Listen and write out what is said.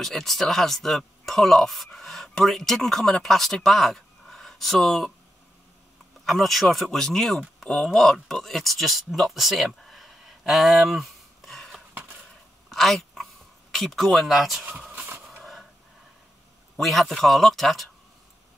It still has the pull off, but it didn't come in a plastic bag. So I'm not sure if it was new or what, but it's just not the same. I keep going that we had the car looked at.